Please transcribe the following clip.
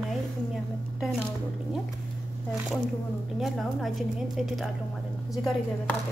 የሚያምር ደህና ሆኖልኛል፣ ቆንጆ ሆኖልኛል። አሁን አጅናዬን እድጣለሁ ማለት ነው። እዚህ ጋር የገበታ።